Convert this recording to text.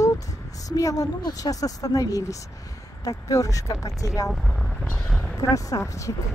Смело, ну вот сейчас остановились. Так перышко потерял. Красавчик.